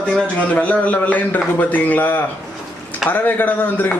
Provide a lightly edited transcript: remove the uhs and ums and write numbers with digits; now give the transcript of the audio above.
பார்த்தீங்கன்னா வச்சுக்கோங்க, அந்த வெள்ளை வெள்ளை வெள்ளைன்னு இருக்கு பார்த்தீங்களா, அறவே கடை தான் வந்திருக்கு.